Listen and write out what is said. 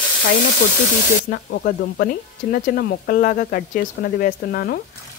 పైన పొట్టు తీసేసిన ఒక దుంపని చిన్న చిన్న ముక్కల్లాగా కట్ చేసుకున్నది వేస్తున్నాను.